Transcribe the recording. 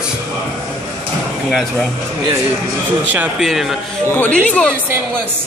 Congrats, bro. Yeah, you're champion. And come on, did you go? Same list.